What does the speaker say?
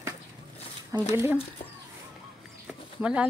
Ang dilim. Malalim.